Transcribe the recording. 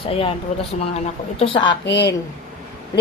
Ayan, prutas ng mga anak ko. Ito sa akin.